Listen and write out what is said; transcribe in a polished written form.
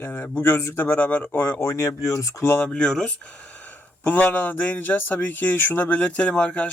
Yani bu gözlükle beraber oynayabiliyoruz, kullanabiliyoruz. Bunlarla da değineceğiz. Tabii ki şunu da belirtelim arkadaşlar.